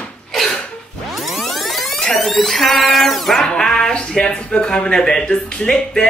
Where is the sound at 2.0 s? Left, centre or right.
Centre.